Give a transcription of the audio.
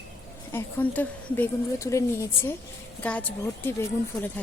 এখন তো বেগুনগুলো তুলে নিয়েছে, গাছ ভর্তি বেগুন ফলে থাকে।